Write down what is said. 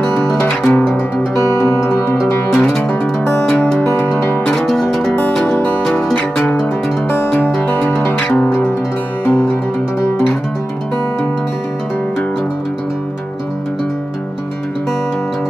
(no speech)